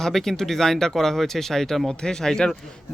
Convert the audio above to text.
ভাবে কিন্তু ডিজাইনটা করা হয়েছে শাড়িটার মধ্যে। শাড়িটার